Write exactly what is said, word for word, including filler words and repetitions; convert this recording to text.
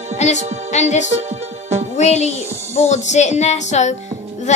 And it's and it's really bored sitting there, so.